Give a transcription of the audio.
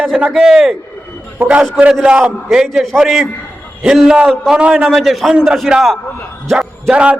আছে নাকি? প্রকাশ করে দিলাম, এই যে শরীফ হিল্লাল তনয় নামে যে সন্ত্রাসীরা যারা।